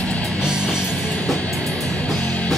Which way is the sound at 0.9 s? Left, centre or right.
Left.